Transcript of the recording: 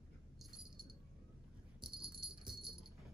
(no speech)